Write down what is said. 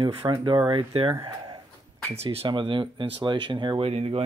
New front door right there. You can see some of the new insulation here waiting to go